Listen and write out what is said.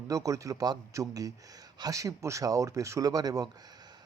করেছিল পাক জঙ্গি হাসিম মুসা ওরফে সুলেমান এবং